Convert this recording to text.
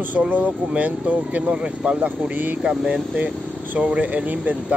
Solo documento que nos respalda jurídicamente sobre el inventario.